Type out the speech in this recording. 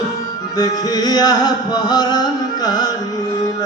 দেখিয়া পরাণ কাড়িলা।